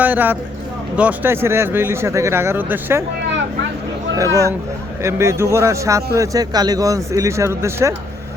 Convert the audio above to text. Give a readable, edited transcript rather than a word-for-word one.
রাত 10টায় ছেড়ে আসবে ইলিশা থেকে ঢাকার উদ্দেশ্যে। এবং এমবি যুবরাজ 7 রয়েছে কালীগঞ্জ ইলিশার উদ্দেশ্যে।